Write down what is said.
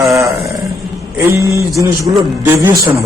এই জিনিসগুলো ডেভিয়েশন।